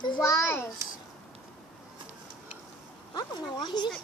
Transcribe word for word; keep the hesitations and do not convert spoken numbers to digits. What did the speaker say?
Why? I don't know why he just.